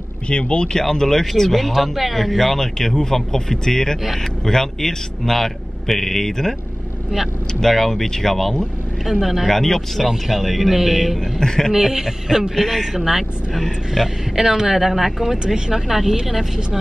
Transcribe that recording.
Geen wolkje aan de lucht. We gaan er een keer goed van profiteren. Ja. We gaan eerst naar Bredene. Ja. Daar gaan we een beetje gaan wandelen. En daarna we gaan niet op het strand gaan liggen in Bredene. Nee, in Bredene is er naaktstrand. Ja. En dan daarna komen we terug nog naar hier en eventjes nog